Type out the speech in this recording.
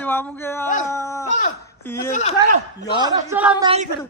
जवाब गया ये यार। चलो मैं ही करूं।